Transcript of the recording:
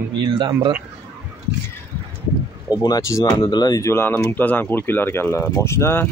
Yildan beri obunachizman dedilar, videolarni muntazam ko'rib kelar ekanlar. Mashina.